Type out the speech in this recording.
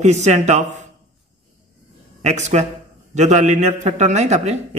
Coefficient of x square. ଯେହେତୁ linear factor ନାହିଁ, ତାପରେ।